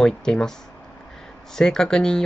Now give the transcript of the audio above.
言っています。性確認。